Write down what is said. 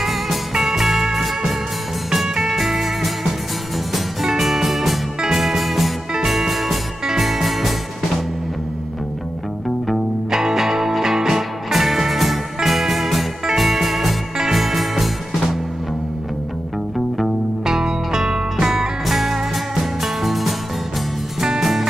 (no speech)